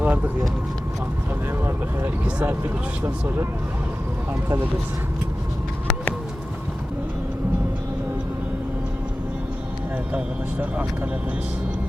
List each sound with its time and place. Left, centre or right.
0.0 s a sound: right
1.6 s speech: right
10.1 s speech: right